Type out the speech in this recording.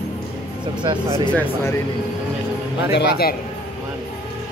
Sukses hari ini. Sukses hari ini. Lancar-lancar. Aman.